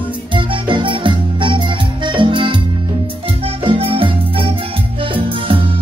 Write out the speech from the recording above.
(no speech)